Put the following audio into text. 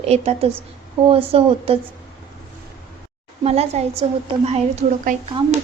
येतातच. हो, असं होतंच. मला जायचं होतं बाहेर, थोडं काही काम.